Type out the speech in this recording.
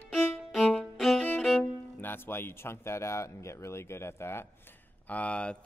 And that's why you chunk that out and get really good at that.